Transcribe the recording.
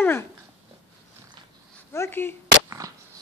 Lucky.